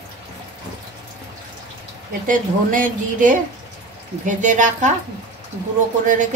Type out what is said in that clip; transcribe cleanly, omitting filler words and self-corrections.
এতে ধনে জিরে ভেজে রাখা গুঁড়ো করে রেখে।